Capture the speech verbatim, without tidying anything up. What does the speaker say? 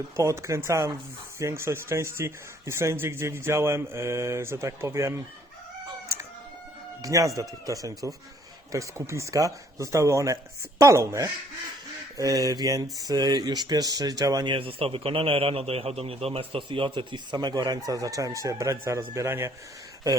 Poodkręcałem większość części i wszędzie, gdzie widziałem, że tak powiem, gniazda tych ptaszyńców, te skupiska, zostały one spalone. Więc już pierwsze działanie zostało wykonane. Rano dojechał do mnie Domestos i ocet i z samego rańca zacząłem się brać za rozbieranie.